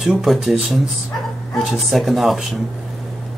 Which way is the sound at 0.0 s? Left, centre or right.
Centre.